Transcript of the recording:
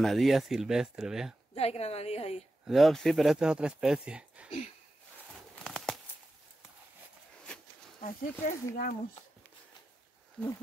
Granadilla silvestre, vea. Ya hay granadillas ahí. No, sí, pero esta es otra especie. Así que sigamos.